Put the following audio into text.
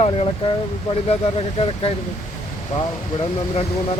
ആളുകളൊക്കെ പണിയില്ലാത്തവരൊക്കെ കിഴക്കായിരുന്നു. അപ്പോൾ ഇവിടെ നിന്ന് 2-3